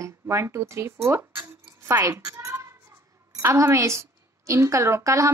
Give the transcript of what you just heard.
1 2 3 4 5। अब हमें इन कलरों, कल हम।